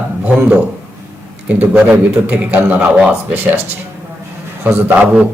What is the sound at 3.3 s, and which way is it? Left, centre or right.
Speech, right.